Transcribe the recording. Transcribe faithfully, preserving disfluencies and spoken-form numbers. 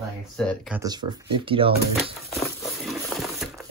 Like I said, I got this for fifty dollars.